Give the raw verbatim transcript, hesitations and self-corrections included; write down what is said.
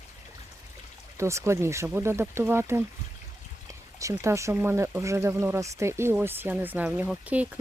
То складніше буде адаптувати, чим та, що в мене вже давно росте. І ось, я не знаю, в нього Кейк.